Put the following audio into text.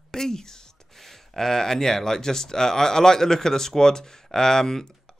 Beast. And yeah, like just I like the look of the squad.